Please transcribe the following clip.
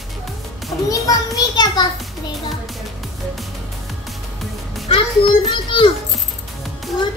अपनी मम्मी के पास करेगा। आप बोल रहे हो।